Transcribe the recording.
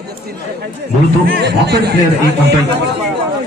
মূলত বাপের প্লেয়ার এই অন্টাই।